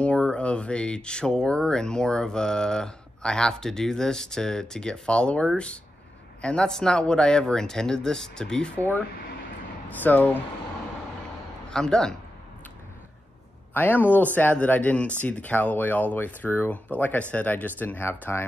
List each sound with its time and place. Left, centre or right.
0.0 s speech: left
9.8 s speech: left
11.7 s speech: centre
13.7 s speech: left
16.7 s speech: left